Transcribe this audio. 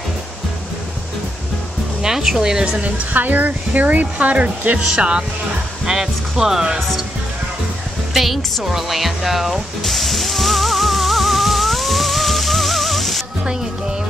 Naturally, there's an entire Harry Potter gift shop and it's closed. Thanks, Orlando. Playing a game.